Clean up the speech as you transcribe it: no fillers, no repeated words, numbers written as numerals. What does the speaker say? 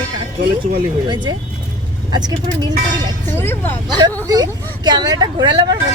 চলে চুয়ালি হয়ে ওই যে আজকে পুরো নীল পরি লাগছে। ওরে বাবা, সত্যি ক্যামেরাটা ঘোরালাম আমার মনে।